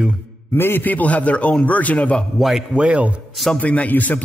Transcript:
Many people have their own version of a white whale, something that you simply